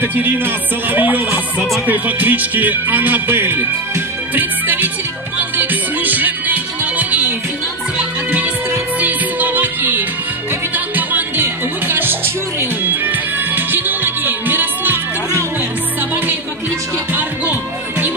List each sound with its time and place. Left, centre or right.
0.0 s music: right
1.9 s speech: right
5.4 s music: right
17.1 s music: right